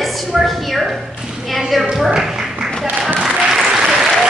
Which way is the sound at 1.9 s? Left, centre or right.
Centre.